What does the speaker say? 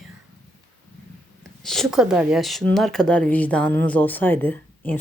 Şu kadar ya şunlar kadar vicdanınız olsaydı.